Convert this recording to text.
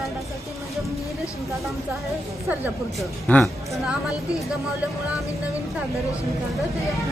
कार्डासाठी म्हणजे मी ration card आमचं आहे सर्जापूरचं. पण आम्हाला ती गमावल्यामुळं आम्ही नवीन काढलं रेशन कार्ड. त्याच्यामुळे.